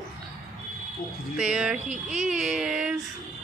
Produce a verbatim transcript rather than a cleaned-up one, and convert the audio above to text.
There he is.